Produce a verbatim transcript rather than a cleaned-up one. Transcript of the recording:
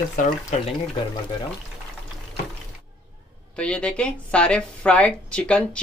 सर्व कर लेंगे गर्मा गर्म। तो ये देखें सारे फ्राइड चिकन।